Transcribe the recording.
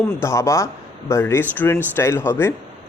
ধাবা বা restaurant style হবে।